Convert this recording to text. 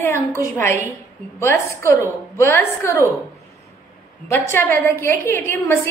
अंकुश भाई, बस करो बस करो। बच्चा पैदा किया है कि एटीएम मशीन।